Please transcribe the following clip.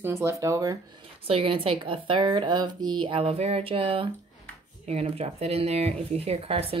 Left over. So you're going to take a third of the aloe vera gel. You're going to drop that in there. If you hear Carson